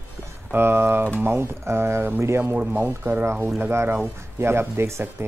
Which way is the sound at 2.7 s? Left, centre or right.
Right.